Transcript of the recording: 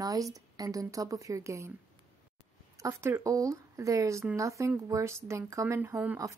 And on top of your game. After all, there is nothing worse than coming home after.